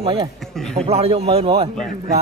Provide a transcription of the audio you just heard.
មិញហូបផ្លោះយក10000ហ្មងបាទ។